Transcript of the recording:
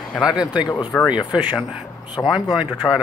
And I didn't think it was very efficient, so I'm going to try to